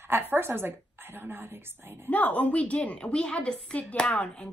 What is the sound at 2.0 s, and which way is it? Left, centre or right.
A woman's voice, left.